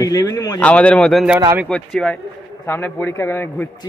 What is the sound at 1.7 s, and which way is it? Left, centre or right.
A man's voice, centre.